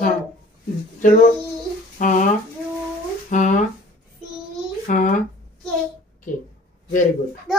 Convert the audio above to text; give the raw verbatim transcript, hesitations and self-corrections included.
हाँ चलो, हाँ हाँ हाँ के, वेरी गुड।